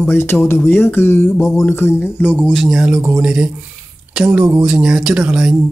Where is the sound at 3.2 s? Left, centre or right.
Right.